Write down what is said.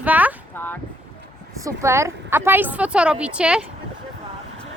Tak. Super. A Państwo co robicie?